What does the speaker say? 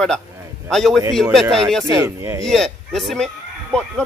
Right, and you will feel better in yourself. Clean, yeah. You see me? But no.